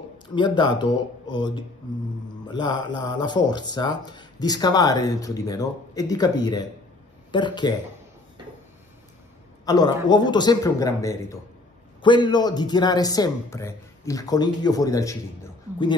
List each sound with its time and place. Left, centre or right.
0.3 s speech: centre
9.7 s speech: centre